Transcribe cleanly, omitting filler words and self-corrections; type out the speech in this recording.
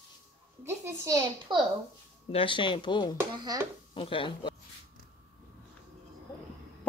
This is shampoo. That's shampoo. Uh-huh. Okay.